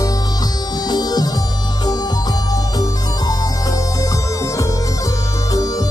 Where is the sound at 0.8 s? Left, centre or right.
Left.